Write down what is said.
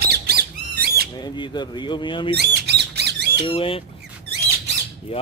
नहीं जी, इधर रियो मियाँ भी हुए हैं।